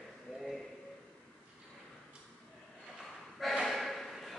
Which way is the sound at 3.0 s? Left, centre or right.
Centre.